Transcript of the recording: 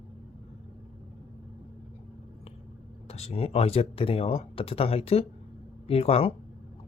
다시 이제 되네요. 따뜻한 화이트, 일광.